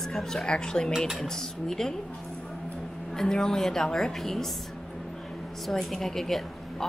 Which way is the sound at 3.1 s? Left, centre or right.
Centre.